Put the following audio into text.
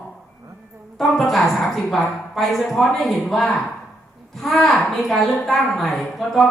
ต้องประกาศ 30 วัน ไปสะท้อนให้เห็นว่า ถ้ามีการเลือกตั้งใหม่ก็ต้อง